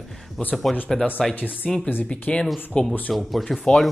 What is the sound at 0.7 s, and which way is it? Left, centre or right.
Speech, centre.